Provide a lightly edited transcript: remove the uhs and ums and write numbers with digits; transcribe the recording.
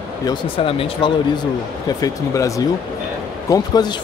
E eu, sinceramente, valorizo o que é feito no Brasil. Compre coisas de